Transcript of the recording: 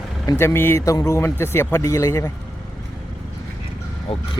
มันจะมีตรงรูมันจะเสียบพอดีเลยใช่ไหม โอเค